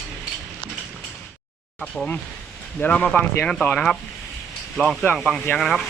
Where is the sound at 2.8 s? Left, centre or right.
Left.